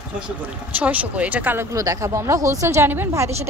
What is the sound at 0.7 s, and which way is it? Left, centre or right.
Speech, centre.